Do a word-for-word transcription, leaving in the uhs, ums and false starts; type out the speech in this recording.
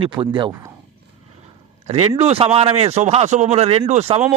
పొందావు. రెండూ సమానమే, శుభాశుభములు రెండూ సమము.